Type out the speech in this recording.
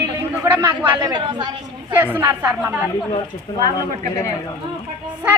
Link కూడా మాకు వాళ్ళే చేస్తున్నారు సార్ మమ్మల్ని. సార్.